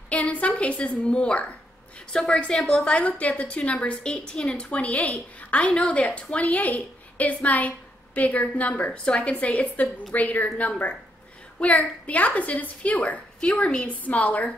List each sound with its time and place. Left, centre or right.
0.1 s a woman's voice: left